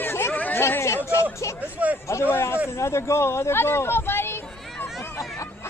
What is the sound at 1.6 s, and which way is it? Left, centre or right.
Speech, right.